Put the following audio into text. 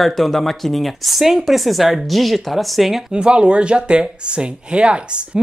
Cartão da maquininha sem precisar digitar a senha, um valor de até R$ 100.